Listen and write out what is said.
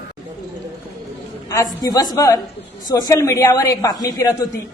आज दिवसभर सोशल मीडियावर एक बातमी फिरत होती.